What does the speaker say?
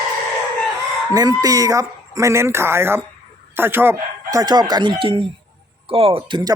เน้นตีครับ ไม่เน้นขายครับ ถ้าชอบกันจริง ๆ ก็ถึงจะ